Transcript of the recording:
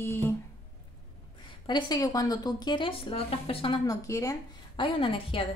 Parece que cuando tú quieres, las otras personas no quieren. Hay una energía de